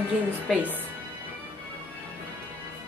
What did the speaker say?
Game Space.